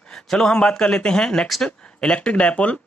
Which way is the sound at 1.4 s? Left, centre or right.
Centre.